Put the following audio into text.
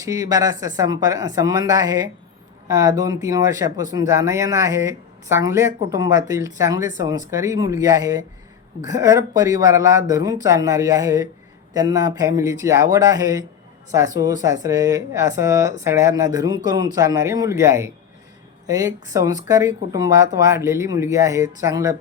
बराचसा संबंध आहे. 2-3 वर्षापासून जाणं येणं आहे. चांगल्या कुटुंबातील चांगले संस्कारी मुलगी आहे. घर परिवाराला धरून चालणारी आहे. त्यांना फॅमिलीची आवड आहे. सासू सासरे असं सगळ्यांना धरून करून चालणारी मुलगी आहे. एक संस्कारी कुटुंबात वाढलेली मुलगी आहे. चांगलं.